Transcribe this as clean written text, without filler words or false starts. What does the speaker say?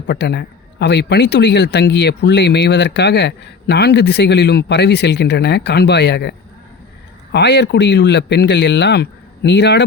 பட்டன. அவை பனித்துளிகள் தங்கிய புல்லை மேய்வதற்காக நான்கு திசைகளிலும் பரவி செல்கின்றன காண்பாயாக. ஆயர்குடியிலுள்ள பெண்கள் எல்லாம் நீராட.